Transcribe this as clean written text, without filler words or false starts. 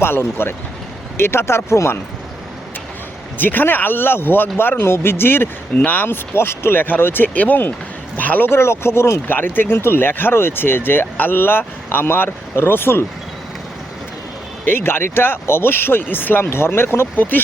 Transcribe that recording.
পালন করে, এটা তার প্রমাণ। যেখানে আল্লাহু আকবার নবীজির নাম স্পষ্ট লেখা রয়েছে এবং ভালো করে লক্ষ্য করুন, গাড়িতে কিন্তু লেখা রয়েছে যে আল্লাহ আমার রসুল। এই গাড়িটা অবশ্যই ইসলাম ধর্মের কোনো।